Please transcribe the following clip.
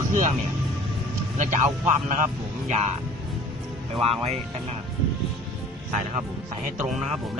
เครื่องเนี่ย เราจะเอาความนะครับผมอย่า ไปวางไว้ด้านหน้า ใส่นะครับผมใส่ให้ตรงนะครับผม.